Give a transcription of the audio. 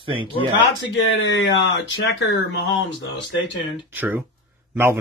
Think yet. We're about to get a checker Mahomes, though. Stay tuned. True. Melvin.